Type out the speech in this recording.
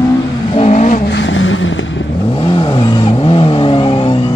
(no speech)